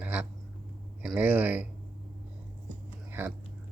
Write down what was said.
นะครับ เห็นไหมเอ่ย ครับ